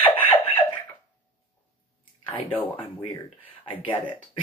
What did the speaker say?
I know I'm weird. I get it.